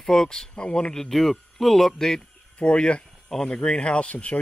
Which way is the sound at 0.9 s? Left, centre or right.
Centre.